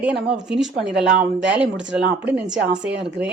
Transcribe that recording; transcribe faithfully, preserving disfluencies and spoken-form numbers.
நம்ம ஃபினிஷ் பண்ணிடலாம், வேலையை முடிச்சிடலாம் அப்படின்னு நினச்சி ஆசையாக இருக்கிறேன்.